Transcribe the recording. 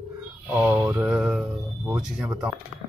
और वो चीज़ें बताऊँ।